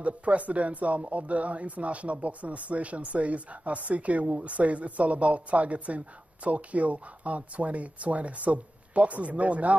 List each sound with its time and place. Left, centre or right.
0.0 s speech: right